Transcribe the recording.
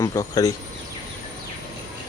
સાંભળો ખરી.